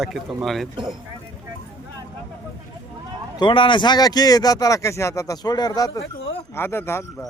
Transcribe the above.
दाखवतो तुम्हाला. तोंडाने सांगा की दाताला कसे हात आता सोड्यावर दात आदत हात.